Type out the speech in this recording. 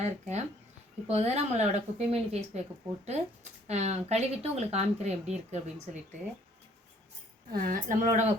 இருக்கேன். இப்போ வந்து நம்மளோட குப்பைமேனி ஃபேஸ் பேக்கை போட்டு கழுவிட்டு உங்களுக்கு காமிக்கிறேன் எப்படி இருக்குது அப்படின்னு சொல்லிட்டு. நம்மளோட.